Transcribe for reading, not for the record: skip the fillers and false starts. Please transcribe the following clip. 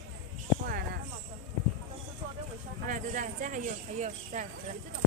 喝完了。好来，这还有，再来。